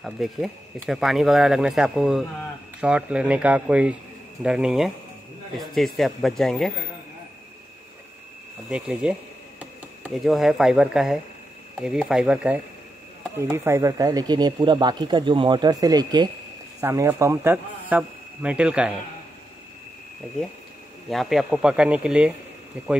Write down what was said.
अब देखिए इसमें पानी वगैरह लगने से आपको शॉर्ट लगने का कोई डर नहीं है, इस चीज़ से आप बच जाएंगे। अब देख लीजिए ये जो है फाइबर का है, ये भी फाइबर का है, ये भी फाइबर का है, लेकिन ये पूरा बाकी का जो मोटर से लेके सामने का पंप तक सब मेटल का है। देखिए यहाँ पे आपको पकड़ने के लिए कोई।